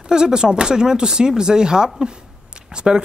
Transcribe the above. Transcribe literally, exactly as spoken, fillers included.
Então é isso aí, pessoal, um procedimento simples aí, rápido. Espero que